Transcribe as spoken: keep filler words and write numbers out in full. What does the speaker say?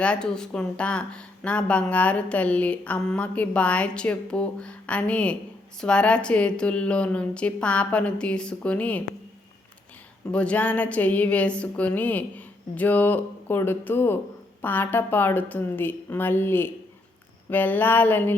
చూసుకుంటా నా బంగారు తల్లి. అమ్మకి బాయ్ చెప్పు అని స్వర చేతుల్లో నుంచి పాపను తీసుకుని భుజాన చెయ్యి వేసుకుని జో కొడుతూ పాట పాడుతుంది మళ్ళీ. వెళ్ళాలని.